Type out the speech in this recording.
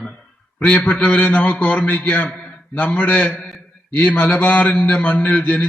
പ്രിയപ്പെട്ടവരെ, നമുക്ക് ഓർമ്മിക്കാം, നമ്മുടെ ഈ മലബാറിന്റെ മണ്ണിൽ.